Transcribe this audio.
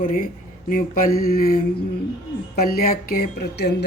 ರೀ. ನೀವು ಪಲ್ಯಕ್ಕೆ ಪ್ರತಿಯೊಂದು.